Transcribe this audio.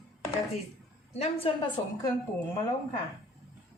ก็สินำส่วนผสมเครื่องปรุงมาลงค่ะ